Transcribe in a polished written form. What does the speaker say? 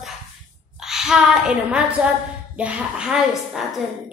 High in a mountain, the highest mountain.